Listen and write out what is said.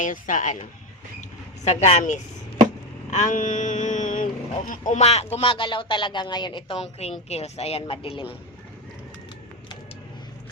Sa ano, sa gamis. Ang gumagalaw talaga ngayon itong crinkles. Ayan, madilim.